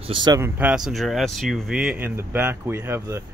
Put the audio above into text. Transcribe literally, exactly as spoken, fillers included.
It's a seven passenger S U V. In the back we have the